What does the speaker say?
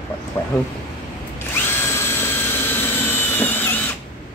Khỏe hơn.